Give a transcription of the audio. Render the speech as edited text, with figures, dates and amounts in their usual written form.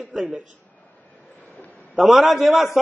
લઈ લે છે. તમારા જેવા.